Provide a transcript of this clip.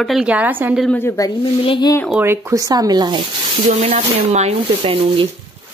Total 11 sandal मुझे बरी में मिले हैं और एक खुस्सा मिला है जो मैं ना अपने मायूं पे पहनूंगी।